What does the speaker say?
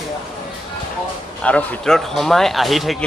আৰু ভিতৰত সোমাই আহি থাকিলে।